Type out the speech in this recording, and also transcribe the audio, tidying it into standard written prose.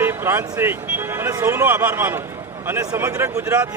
પ્રાંતશ્રી અને સૌનો આભાર માનું છું અને સમગ્ર ગુજરાત.